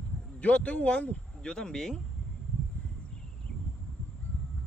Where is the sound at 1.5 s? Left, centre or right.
Centre.